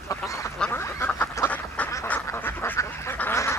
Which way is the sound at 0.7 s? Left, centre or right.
Left.